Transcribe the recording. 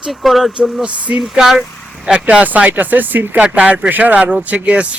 check করার জন্য সিলকার একটা সাইট আছে, সিল্কার টায়ার প্রেসার, আর হচ্ছে গিয়ে